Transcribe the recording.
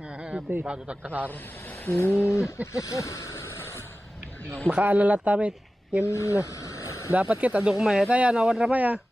Ito. Bago tagkasar. Makaalala tamit. Ngem, dapat ket adu koma ita ya, awan ramay, ah.